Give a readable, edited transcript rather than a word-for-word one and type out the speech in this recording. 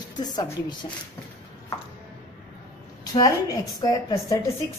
Fifth subdivision. 12x square plus 36.